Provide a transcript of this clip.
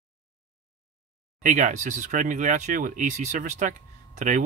Hey guys, this is Craig Migliaccio with AC Service Tech. Today